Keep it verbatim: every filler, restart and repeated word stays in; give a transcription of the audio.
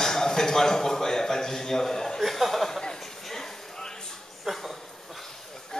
En fait, voilà pourquoi il n'y a pas de junior.